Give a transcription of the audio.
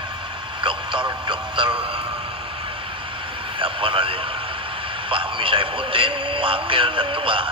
Dokter apa namanya, Fahmi Saifuddin, Wakil Ketua.